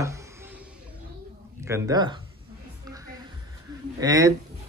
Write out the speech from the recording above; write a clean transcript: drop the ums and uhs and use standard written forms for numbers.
Ganda. And